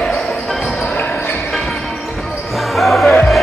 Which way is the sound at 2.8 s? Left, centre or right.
Centre.